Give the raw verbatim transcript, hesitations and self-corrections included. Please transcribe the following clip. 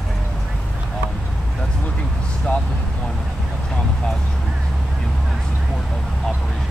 Um, that's looking to stop the deployment of traumatized troops in, in support of Operation.